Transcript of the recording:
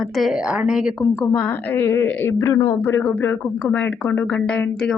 ಮತ್ತು ಹಣೆಗೆ ಕುಂಕುಮ, ಇಬ್ಬರೂ ಒಬ್ರಿಗೊಬ್ರು ಕುಂಕುಮ ಇಟ್ಕೊಂಡು ಗಂಡ ಹೆಂಡ್ತಿಗೆ.